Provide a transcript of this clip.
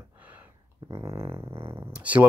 Силовые.